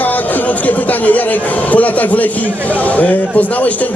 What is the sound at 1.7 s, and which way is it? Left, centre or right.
Speech, left.